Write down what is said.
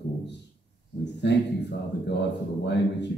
We thank you, Father God, for the way in which you